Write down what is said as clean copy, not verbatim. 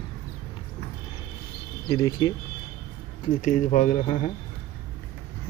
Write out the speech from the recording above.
ये देखिए इतनी तेज भाग रहा है।